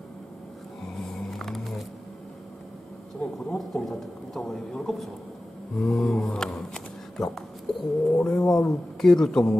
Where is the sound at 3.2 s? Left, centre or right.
Centre.